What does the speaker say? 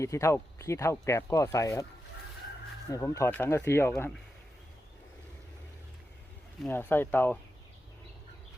ที่เท่าแกบก็ใส่ครับ นี่ผมถอดสังกะสีออกครับ เนี่ยไส้เตา